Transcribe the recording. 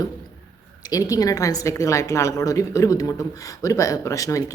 എനിക്കിങ്ങനെ ട്രാൻസ് വ്യക്തികളായിട്ടുള്ള ആളുകളോട് ഒരു ബുദ്ധിമുട്ടും ഒരു പ്രശ്നവും എനിക്ക്.